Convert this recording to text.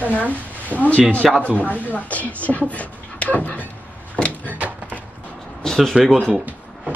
煎虾组。煎虾组。吃水果组。